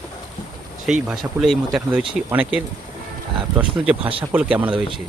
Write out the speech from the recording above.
সেই ভাসাপুলে এই মুহূর্তে এখন রয়েছি। অনেকের প্রশ্ন যে ভাসাপুল কেমন রয়েছে।